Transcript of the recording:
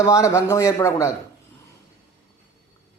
விதமான பங்கமும் ஏற்படக்கூடாது.